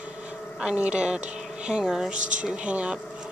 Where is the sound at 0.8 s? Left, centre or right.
Centre.